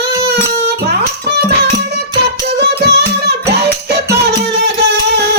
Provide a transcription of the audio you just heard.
ಪಾಪ ಬೇಡ, ಕೆಟ್ಟದು ಬೇಡ, ಬೆಂಕಿ ಪಡೆದಾಗ.